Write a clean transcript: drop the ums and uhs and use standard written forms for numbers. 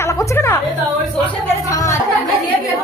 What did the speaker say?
করছে কেন? সর্ষে তেলে ঝাল।